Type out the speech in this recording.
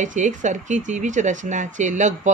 છે. એક સરખી જેવી જ રચના છે લગભગ.